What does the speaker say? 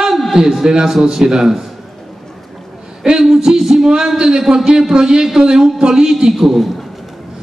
Antes de la sociedad. Es muchísimo antes de cualquier proyecto de un político.